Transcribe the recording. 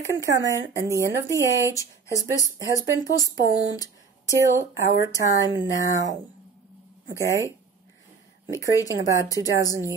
Coming and the end of the age has been postponed till our time now. Okay? Creating about 2,000 years.